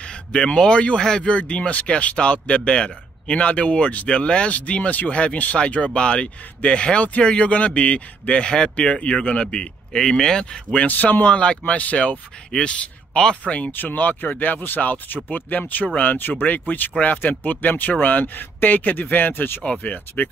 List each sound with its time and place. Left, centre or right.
0.0 s speech: centre
10.9 s speech: left
11.2 s speech: left
13.7 s speech: left